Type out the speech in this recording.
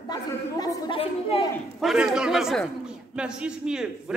Dați-mi mie. Mi-a zis mie.